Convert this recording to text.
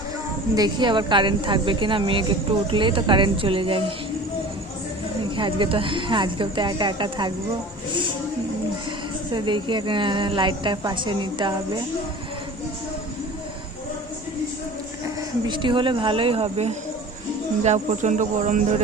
দেখি আবার কারেন্ট থাকবে কিনা, মেঘ একটু উঠলেই তো কারেন্ট চলে যায়। দেখি আজকেও তো একা একা থাকবো, তো দেখি লাইটটা পাশে নিতে হবে। বৃষ্টি হলে ভালোই হবে, যা প্রচণ্ড গরম ধরে।